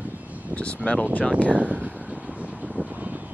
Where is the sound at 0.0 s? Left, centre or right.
Right.